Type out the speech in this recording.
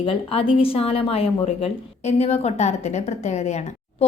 അതിവിശാലമായ മുറികൾ എന്നിവ കൊട്ടാരത്തിന്റെ പ്രത്യേകതയാണ്.